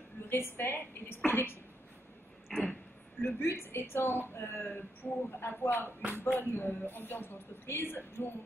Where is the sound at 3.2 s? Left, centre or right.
Left.